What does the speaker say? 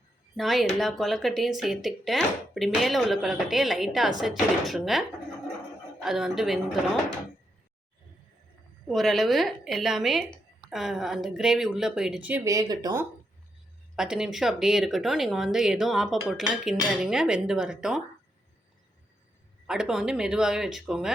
நான் எல்லா கொழுக்கட்டையும் சேர்த்துக்கிட்டேன். இப்படி மேலே உள்ள கொழுக்கட்டையை லைட்டாக அசைச்சி விட்டுருங்க, அது வந்து வெந்துடும். ஓரளவு எல்லாமே அந்த கிரேவி உள்ளே போயிடுச்சு. வேகட்டும், 10 நிமிஷம் அப்படியே இருக்கட்டும். நீங்கள் வந்து எதுவும் ஆப்பை போட்டுலாம் கிண்டாதீங்க, வெந்து வரட்டும். அடுப்பை வந்து மெதுவாகவே வச்சுக்கோங்க.